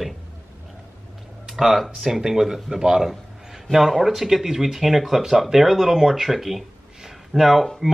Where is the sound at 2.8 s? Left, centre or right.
Right.